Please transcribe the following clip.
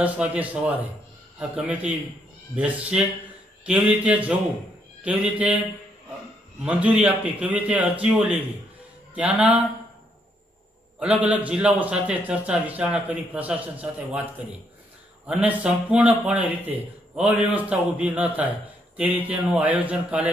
10 વાગે સવારે આ કમિટી બેસશે. કેવી રીતે જવું, કેવી રીતે મંજૂરી આપવી, કેવી રીતે અરજીઓ લેવી, ત્યાંના અલગ અલગ જિલ્લાઓ સાથે ચર્ચા વિચારણા કરી, પ્રશાસન સાથે વાત કરી અને સંપૂર્ણપણે રીતે અવ્યવસ્થા ઊભી ન થાય તે રીતેનું આયોજન કાલે.